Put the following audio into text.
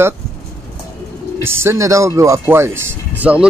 السن ده بيبقى كويس. الزغلول.